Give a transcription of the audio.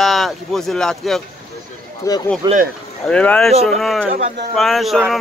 Ki poze la trè, trè konplè. Abe pa gen cho non, pa gen cho non.